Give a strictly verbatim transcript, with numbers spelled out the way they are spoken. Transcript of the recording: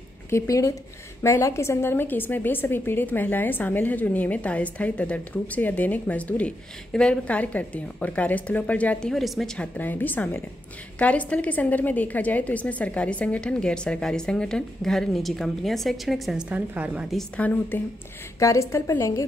कि पीड़ित महिला के संदर्भ में कि इसमें वे सभी पीड़ित महिलाएं शामिल हैं जो नियमित, अस्थायी, तदर्थ रूप से या दैनिक मजदूरी पर कार्य करती हैं और कार्यस्थलों पर जाती हैं और इसमें छात्राएं भी शामिल हैं। कार्यस्थल के संदर्भ में देखा जाए तो इसमें सरकारी संगठन, गैर सरकारी संगठन, घर, निजी कंपनियां, शैक्षणिक संस्थान, फार्म आदि स्थान होते हैं। कार्यस्थल पर लैंगिक।